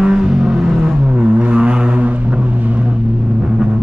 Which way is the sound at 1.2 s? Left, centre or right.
Right.